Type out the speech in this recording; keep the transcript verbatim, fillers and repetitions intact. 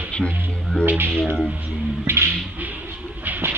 चंदूलाल वाला।